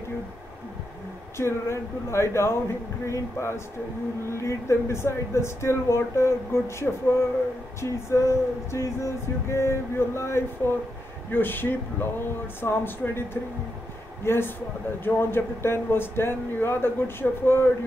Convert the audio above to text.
Your children to lie down in green pasture. You lead them beside the still water. Good Shepherd, Jesus, Jesus, you gave your life for your sheep, Lord. Psalms 23. Yes, Father. John chapter 10 verse 10. You are the good shepherd.